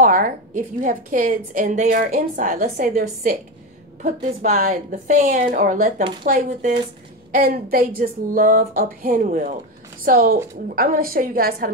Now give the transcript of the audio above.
Or if you have kids and they are inside, let's say they're sick, put this by the fan or let them play with this, and they just love a pinwheel. So I'm going to show you guys how to